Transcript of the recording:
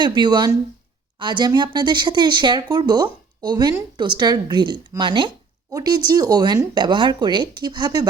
Everyone, আজ আমি আপনাদের সাথে শেয়ার করব oven toaster grill মানে ওটিজি ওভেন ব্যবহার করে কিভাবে।